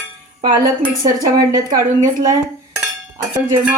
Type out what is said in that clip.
पालक मिक्सरच्या भांड्यात काढून घेतलाय. आता जेव्हा